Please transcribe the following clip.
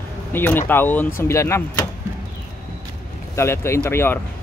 Ini unit tahun 96. Kita lihat ke interior.